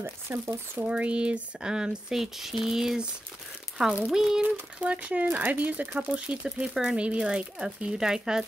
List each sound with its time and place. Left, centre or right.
0.3 s speech: right; by 4.5 s centre
4.7 s speech: right